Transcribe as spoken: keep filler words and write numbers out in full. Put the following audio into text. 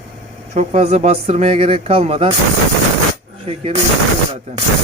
Çok fazla bastırmaya gerek kalmadan şekeri eritiyor zaten.